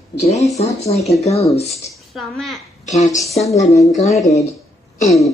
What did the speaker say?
Dress up like a ghost. Sama. Catch someone unguarded. And